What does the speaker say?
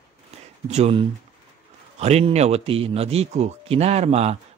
जुन हिरण्यवती नदीको किनारमा।